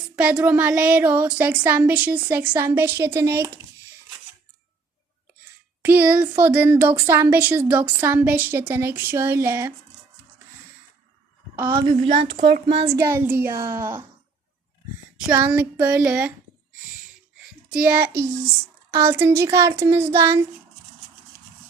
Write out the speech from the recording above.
Pedro Malheiro 85 85 yetenek. Phil Foden 95 95 yetenek şöyle. Abi Bülent Korkmaz geldi ya. Şu anlık böyle. Diğer 6. kartımızdan.